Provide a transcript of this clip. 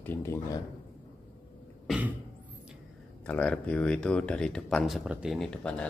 Dindingnya. Kalau RBU itu dari depan seperti ini, depan.